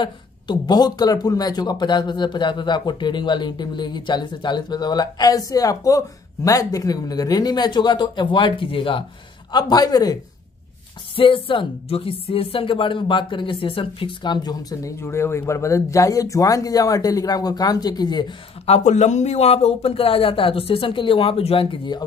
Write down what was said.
तो बहुत colourful match होगा। 50 पैसा 50 पैसा आपको ट्रेडिंग वाली एंट्री मिलेगी, 40 से 40 पैसा वाला, ऐसे आपको मैच देखने को मिलेगा। रेनी मैच होगा तो अवॉइड कीजिएगा। अब भाई मेरे सेशन, जो कि सेशन के बारे में बात करेंगे, सेशन फिक्स काम जो हमसे नहीं जुड़े हो एक बार बता जाइए, ज्वाइन कीजिए हमारे टेलीग्राम का काम चेक कीजिए, आपको लंबी वहां पे ओपन कराया जाता है, तो सेशन के लिए वहां पे ज्वाइन कीजिए।